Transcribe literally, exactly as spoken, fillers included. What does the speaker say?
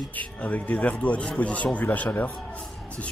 Avec des verres d'eau à disposition vu la chaleur. C'est